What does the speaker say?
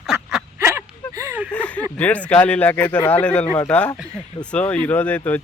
Dates ఖాళీ లేకైతే రాలేదనమాట. So ఈ రోజు అయితే.